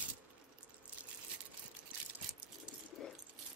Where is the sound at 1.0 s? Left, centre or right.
Right.